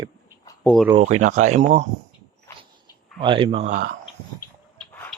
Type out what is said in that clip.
Puro kinakain mo ay mga